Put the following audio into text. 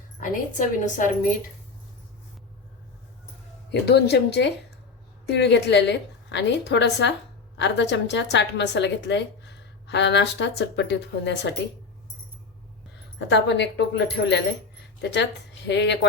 आणि चवीनुसार मीठ. हे 2 चमचे तीळ घेतलेले आहेत आणि थोडासा अर्धा चमचा चाट मसाला घेतला आहे, हा नाश्ता चटपटीत होण्यासाठी. आता आपण एक टोपलं ठेवलेलं आहे, त्याच्यात हे एक.